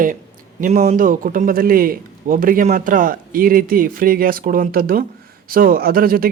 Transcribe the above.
ನಿಮ್ಮ ಒಂದು ಕುಟುಂಬದಲ್ಲಿ ಒಬ್ಬರಿಗೆ ಮಾತ್ರ ಈ ರೀತಿ ಫ್ರೀ ಗ್ಯಾಸ್ ಕೊಡುವಂಥದ್ದು. ಸೊ ಅದರ ಜೊತೆಗೆ.